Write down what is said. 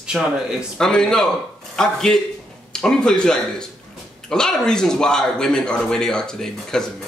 Trying to explain. I mean, no, I get. I'm gonna put it like this. A lot of reasons why women are the way they are today because of men.